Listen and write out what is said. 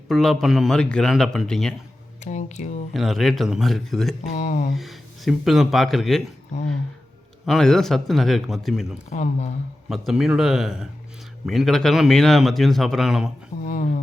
சிம்பிளாக பண்ண மாதிரி கிராண்டாக பண்ணிட்டீங்க. Thank you. ஏன்னா ரேட் அந்த மாதிரி இருக்குது. சிம்பிள் தான் பார்க்குறக்கு. ஆனால் இதுதான் சத்து நிறைய இருக்குது மத்தி மீன். ஆமாம். மற்ற மீனோட மீன் கடைக்காரங்க மெயினாக மத்தி மீன் சாப்பிட்றாங்களாமா.